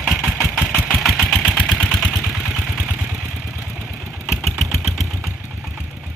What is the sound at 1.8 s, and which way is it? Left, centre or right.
Vehicle, centre.